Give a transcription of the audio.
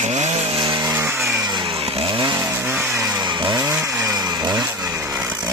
(no speech)